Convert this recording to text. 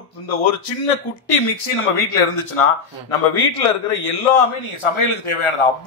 இந்த ஒரு சின்ன குட்டி மிக்ஸி நம்ம வீட்டுல இருந்துச்சுன்னா நம்ம வீட்டுல இருக்கிற எல்லாமே நீங்க சமையலுக்கு தேவையானது.